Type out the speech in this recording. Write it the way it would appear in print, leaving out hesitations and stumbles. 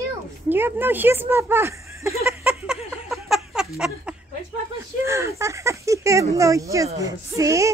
You have no shoes, Papa. Where's Papa's shoes? You have no shoes. See?